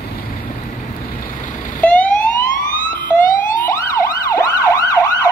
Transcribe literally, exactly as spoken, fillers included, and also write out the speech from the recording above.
(no speech)